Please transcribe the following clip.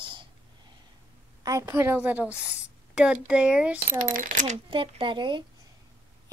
I put a little stud there so it can fit better.